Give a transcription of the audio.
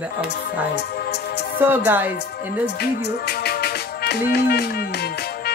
The outside. So guys, in this video, please.